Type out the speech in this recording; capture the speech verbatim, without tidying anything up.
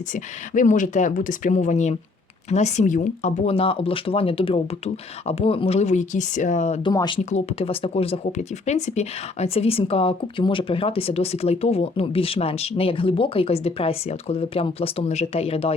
Ви можете бути спрямовані на сім'ю або на облаштування добробуту, або, можливо, якісь е, домашні клопоти вас також захоплять. І, в принципі, е, ця вісімка кубків може програтися досить лайтово, ну, більш-менш, не як глибока якась депресія, от коли ви прямо пластом лежите і riдаєте.